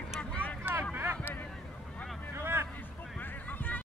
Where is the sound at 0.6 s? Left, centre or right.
Right.